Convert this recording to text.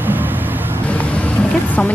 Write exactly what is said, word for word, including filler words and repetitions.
I get so many.